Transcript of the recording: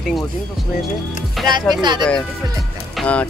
होती है तो उस वजह से रात में ज़्यादा ब्यूटीफुल लगता है। हाँ।